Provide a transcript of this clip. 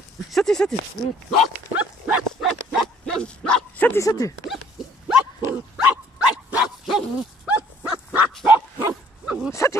Sati, sati. Sati, sati. Sati.